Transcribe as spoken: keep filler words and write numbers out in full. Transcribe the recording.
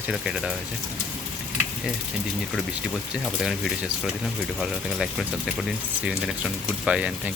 ছিল, কেটে দেওয়া হয়েছে। এ ঝিরঝির করে বৃষ্টি পড়ছে। আবার এখানে ভিডিও শেষ করে দিলাম। ভিডিও ভালো লাগলে লাইক করে সাবস্ক্রাইব করে দিন। See in the next one. Good bye and thank.